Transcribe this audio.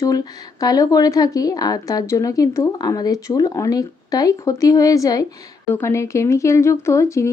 চুল কালো করে থাকি, আর তার জন্য কিন্তু আমাদের চুল অনেকটাই ক্ষতি হয়ে যায়। দোকানের কেমিক্যালযুক্ত জিনিস।